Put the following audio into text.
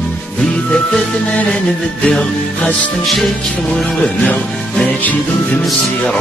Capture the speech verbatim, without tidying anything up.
ذي ثلاث ما نبدل خاص تمشيك ثمور وهنا ماشي ذو ذمسير.